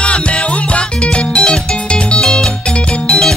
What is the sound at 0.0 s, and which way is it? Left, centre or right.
Music, left.